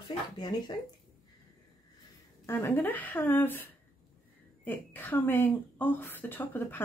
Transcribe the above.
It could be anything. And I'm going to have it coming off the top of the